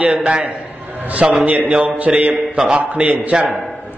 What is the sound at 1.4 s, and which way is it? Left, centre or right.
Speech, right.